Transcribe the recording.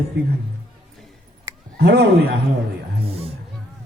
हळूहळू या, हळूहळू या, हळूहळू या.